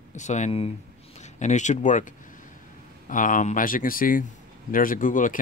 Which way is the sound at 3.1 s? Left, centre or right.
Left.